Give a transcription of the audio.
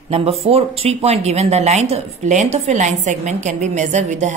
Number 4, 3 point given, the length of a line segment can be measured with the